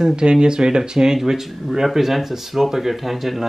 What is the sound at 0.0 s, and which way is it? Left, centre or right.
Speech, right.